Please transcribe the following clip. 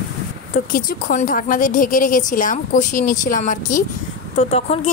তো কিছুক্ষণ ঢাকনা দিয়ে ঢেকে রেখেছিলাম, কষিয়ে নিচ্ছিলাম আর কি। তো তখন।